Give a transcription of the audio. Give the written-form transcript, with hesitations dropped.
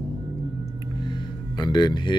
And then here.